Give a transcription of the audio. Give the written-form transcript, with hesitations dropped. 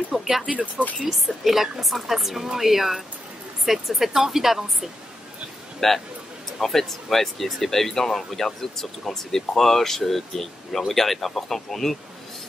Pour garder le focus et la concentration et cette envie d'avancer? Bah, en fait, ouais, ce qui est pas évident dans le regard des autres, surtout quand c'est des proches, leur regard est important pour nous.